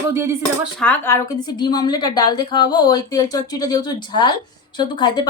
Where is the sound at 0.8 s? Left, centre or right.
Centre.